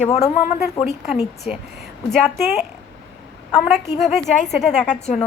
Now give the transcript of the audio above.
বড় মা আমাদের পরীক্ষা নিচ্ছে, যাতে আমরা কিভাবে যাই সেটা দেখার জন্য।